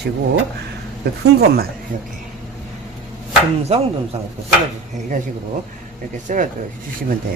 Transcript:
그리고 큰 것만 이렇게 듬성듬성 이렇게 썰어주세요. 이런 식으로 이렇게 썰어주시면 돼요.